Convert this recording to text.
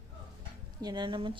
Yan na naman.